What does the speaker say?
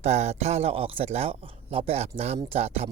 แต่ถ้าเราออกเสร็จแล้วเราไปอาบน้ำจะทำ